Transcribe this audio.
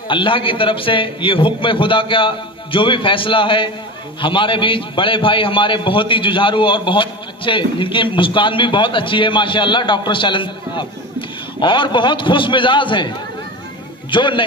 अल्लाह की तरफ से ये हुक्म खुदा का जो भी फैसला है, हमारे बीच बड़े भाई हमारे बहुत ही जुझारू और बहुत अच्छे, जिनकी मुस्कान भी बहुत अच्छी है माशाअल्लाह, डॉक्टर शैलेंद्र साहब, और बहुत खुश मिजाज हैं। जो नहीं।